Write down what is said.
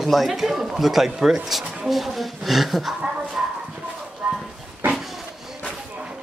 Look like bricks.